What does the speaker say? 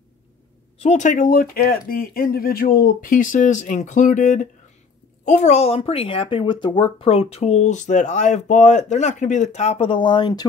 So we'll take a look at the individual pieces included. Overall, I'm pretty happy with the WorkPro tools that I have bought. They're not going to be the top of the line